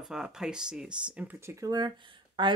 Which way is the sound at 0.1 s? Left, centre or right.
Centre.